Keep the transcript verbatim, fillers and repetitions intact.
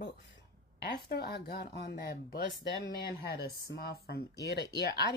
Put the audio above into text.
After I got on that bus, that man had a smile from ear to ear. I